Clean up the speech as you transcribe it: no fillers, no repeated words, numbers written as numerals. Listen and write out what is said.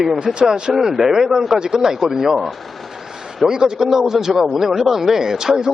지금 세차 실내외관까지 끝나 있거든요. 여기까지 끝나고선 제가 운행을 해봤는데 차의